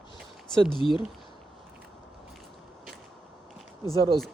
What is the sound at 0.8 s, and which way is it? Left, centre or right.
Speech, left.